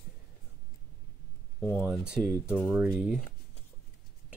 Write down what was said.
1, 2, 3.